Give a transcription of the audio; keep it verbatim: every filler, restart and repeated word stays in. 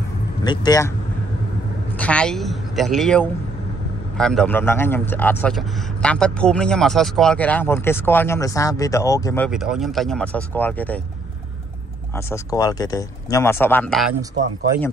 នេះផ្ទះថៃផ្ទះលាវហើយម្ដុំម្ដុំហ្នឹងខ្ញុំអត់សូវតាមពិតភូមិនេះខ្ញុំអត់សូវស្គាល់គេដែរបងប្អូនគេស្គាល់ខ្ញុំដោយសារវីដេអូគេមើលវីដេអូខ្ញុំតែខ្ញុំអត់សូវស្គាល់គេទេអត់សូវស្គាល់គេទេខ្ញុំអត់សូវបានដើរខ្ញុំស្គាល់អង្គុយខ្ញុំ។